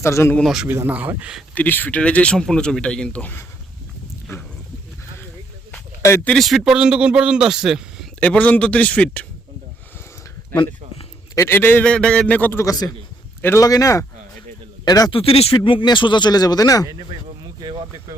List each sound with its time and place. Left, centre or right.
0.0 s speech: left
0.4 s a man's voice: centre
0.9 s a man's voice: right
1.5 s a man's voice: left
6.0 s speech: left
6.4 s speech: centre
6.7 s a man's voice: centre
8.2 s a man's voice: centre
11.3 s a man's voice: left
11.9 s a man's voice: centre
13.6 s speech: left
14.8 s speech: left
15.1 s speech: left
17.6 s speech: right